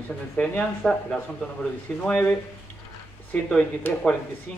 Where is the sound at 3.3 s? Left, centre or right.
Left.